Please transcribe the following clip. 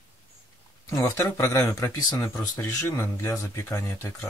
Во второй программе прописаны просто режимы для запекания этой краски.